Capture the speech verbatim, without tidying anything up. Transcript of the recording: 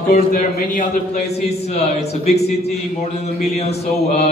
Of course, there are many other places. Uh, it's a big city, more than a million. So. Uh,